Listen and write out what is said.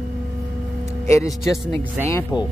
It is just an example.